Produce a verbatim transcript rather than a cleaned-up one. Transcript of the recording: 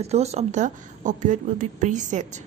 The dose of the opioid will be preset.